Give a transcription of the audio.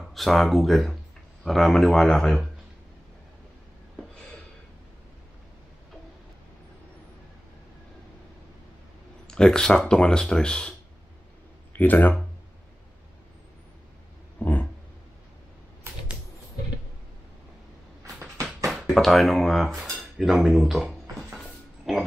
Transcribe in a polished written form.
Sa Google para maniwala kayo. Eksaktong alas 3. Kita nyo? Pa tayo ng mga ilang minuto. Mga